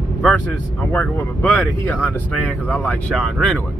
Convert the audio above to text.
Versus I'm working with my buddy, he'll understand because I like Chandra anyway.